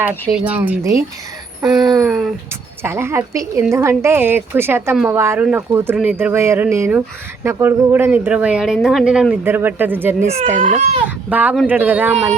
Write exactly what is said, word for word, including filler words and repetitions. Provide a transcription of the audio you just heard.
హ్యాపీగా ఉంది. చాలా హ్యాపీ. ఎందుకంటే ఎక్కువ శాతం మా వారు, నా కూతురు నిద్రపోయారు. నేను, నా కొడుకు కూడా నిద్రపోయాడు. ఎందుకంటే నాకు నిద్ర పట్టదు జర్నీస్ టైంలో. బాబుంటాడు కదా మళ్ళీ.